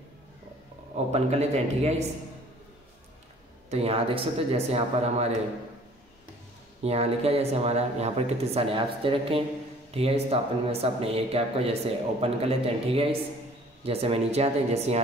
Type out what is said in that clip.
Open कर लेते हैं, ठीक है। तो यहाँ देख सकते हो जैसे यहाँ पर हमारे यहाँ लिखा है जैसे हमारा यहाँ पर कितने सारे ऐप्स दे रखे हैं, ठीक है। तो अपन में से अपने एक ऐप को जैसे ओपन कर लेते हैं, ठीक है। जैसे मैं नीचे आते हैं, जैसे यहाँ।